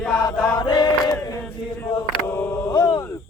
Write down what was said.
আধারে ফেন্সির বোতল।